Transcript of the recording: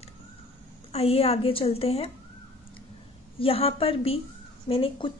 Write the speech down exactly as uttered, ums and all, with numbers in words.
आइए आगे चलते हैं। यहाँ पर भी मैंने कुछ।